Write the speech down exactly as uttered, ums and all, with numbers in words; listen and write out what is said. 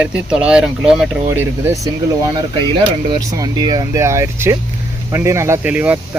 ஆயிரத்தி தொள்ளாயிரம் கிலோமீட்டர் ஓடி இருக்குது. சிங்கிள் ஓனர் கையில் ரெண்டு வருஷம் வண்டி வந்து ஆயிடுச்சு. வண்டி நல்லா தெளிவாக.